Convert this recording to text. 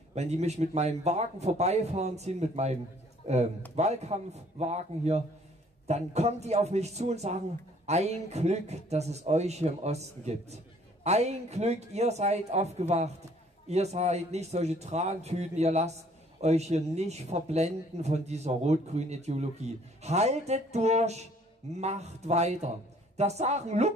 Wenn die mich mit meinem Wagen vorbeifahren ziehen, mit meinem Wahlkampfwagen hier, dann kommen die auf mich zu und sagen, ein Glück, dass es euch hier im Osten gibt. Ein Glück, ihr seid aufgewacht. Ihr seid nicht solche Trantüten, ihr lasst euch hier nicht verblenden von dieser rot-grünen Ideologie. Haltet durch, macht weiter. Das sagen